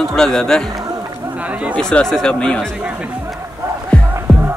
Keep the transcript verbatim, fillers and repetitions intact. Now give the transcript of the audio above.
थोड़ा ज़्यादा है तो इस रास्ते से आप नहीं आ सकते।